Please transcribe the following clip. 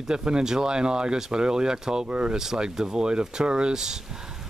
Different in July and August, but early October, it's like devoid of tourists.